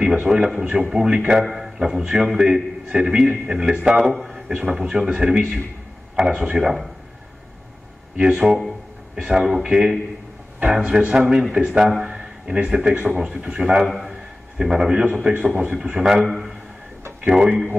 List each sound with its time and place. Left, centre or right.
0.0 s a man's voice: right
8.2 s a man's voice: centre